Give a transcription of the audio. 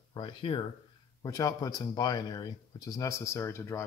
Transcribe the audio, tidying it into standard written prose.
right here, which outputs in binary, which is necessary to drive